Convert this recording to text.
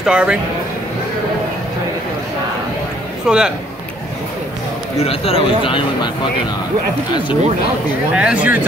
Starving. So that. Dude, I thought I was dying with my fucking acid reflux. As you're